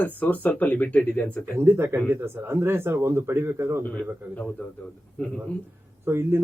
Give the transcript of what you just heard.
Source ಸ್ವಲ್ಪ limited ಇದೆ ಅನ್ಸುತ್ತೆ. ಖಂಡಿತ ಖಂಡಿತ ಸರ್. ಅಂದ್ರೆ ಸರ್, ಒಂದು ಪಡಿಬೇಕಾದ್ರೆ ಒಂದು ಬಿಡಬೇಕಾಗುತ್ತೆ. ಹೌದೌದೌದು. ಸೊ ಇಲ್ಲಿ.